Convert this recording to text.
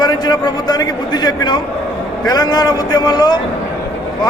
ప్రభుత్వానికి బుద్ధి చెప్పినాం. తెలంగాణ ఉద్యమంలో.